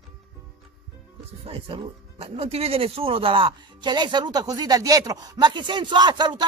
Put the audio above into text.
Cosa fai? Saluta. Ma non ti vede nessuno da là. Cioè, lei saluta così dal dietro. Ma che senso ha salutare?